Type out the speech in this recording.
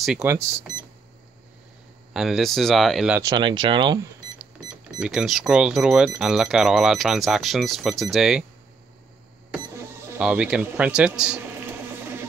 Sequence. And this is our electronic journal. We can scroll through it and look at all our transactions for today. Or we can print it.